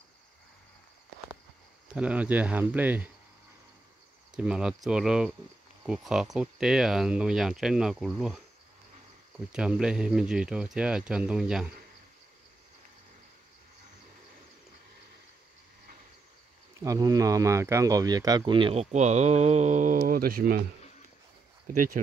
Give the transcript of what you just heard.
Thaj no ces hav nplej, ces mam los txuas rau kuv qhov qaub teb ntoo yas tsaib no kuv luaj, kuv cog nplej me ntsis rau thiab cog ntoo yas. Ob hnub no mas kab nqos vias kab kuv niam quaj quaj, tab sis mas peb teb chaws.